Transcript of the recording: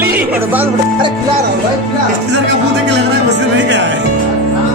अरे खिला रहा हूँ भाई, खिला रहा हूँ। सर का मुंह देख के लग रहा है मस्जिद नहीं गया है।